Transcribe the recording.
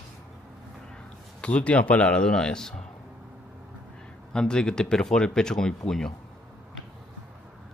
Tus últimas palabras de una vez. Antes de que te perfore el pecho con mi puño.